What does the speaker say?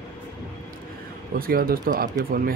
उसके बाद दोस्तों आपके फ़ोन में।